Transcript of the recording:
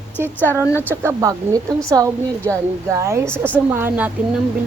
Chicharon at saka bagnet ang sahog niya dyan, guys. Kasamahan natin ng